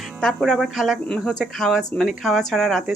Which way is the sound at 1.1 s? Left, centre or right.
Centre.